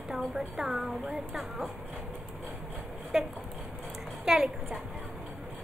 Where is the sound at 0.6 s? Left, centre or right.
Centre.